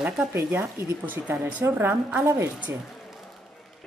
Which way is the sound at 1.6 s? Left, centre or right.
Right.